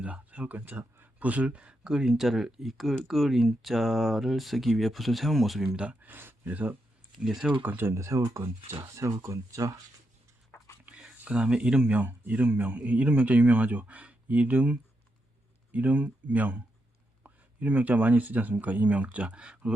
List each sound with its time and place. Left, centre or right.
0.0 s a man's voice: right
1.9 s speech: centre
5.7 s a man's voice: right
6.1 s speech: right
6.5 s a man's voice: right
7.2 s speech: centre
7.6 s speech: right
8.6 s speech: right
10.8 s a sound: right
11.3 s a man's voice: right